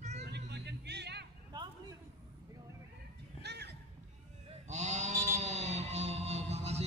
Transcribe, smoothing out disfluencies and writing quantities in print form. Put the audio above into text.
Oh, makasih.